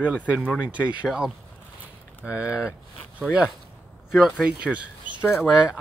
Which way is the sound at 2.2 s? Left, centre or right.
Centre.